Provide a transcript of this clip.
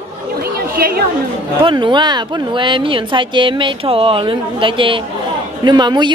Con nụ à, con nụ em mình sai chế mấy trò đấy chế nếu mà mua.